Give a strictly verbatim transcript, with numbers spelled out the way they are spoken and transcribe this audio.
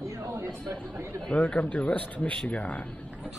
Welcome to West Michigan.